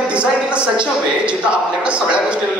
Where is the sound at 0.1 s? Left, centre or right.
Right.